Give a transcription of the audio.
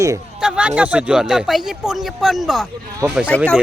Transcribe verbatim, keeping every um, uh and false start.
แต่ว่าเจ้าไป โอ้สุดยอดเลย เจ้าไปญี่ปุ่นญี่ปุ่นบ่ ผมไปสวีเดน